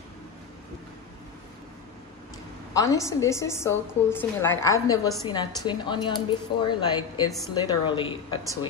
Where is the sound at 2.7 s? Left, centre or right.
Centre.